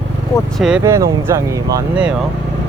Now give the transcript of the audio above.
꽃 재배 농장이 많네요.